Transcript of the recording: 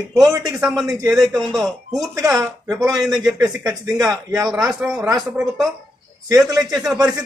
కోవిడ్కి సంబంధించి ఏదైతే ఉందో పూర్తిగా విఫలమైందని చెప్పేసి ఖచ్చితంగా ఇవాళ రాష్ట్ర ప్రభుత్వం చేతులు ఇచ్చేసిన పరిస్థితి.